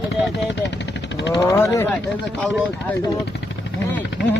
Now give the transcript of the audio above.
আরে। এই যে কালো।